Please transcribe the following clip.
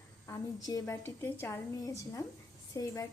আমি যে বাটিতে চাল নিয়েছিলাম সেই বাটি।